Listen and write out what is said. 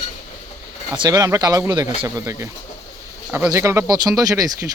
আচ্ছা, এবার আমরা কালারগুলো দেখাচ্ছি আপনাদেরকে। আপনার যে কালারটা পছন্দ সেটা স্ক্রিনশট।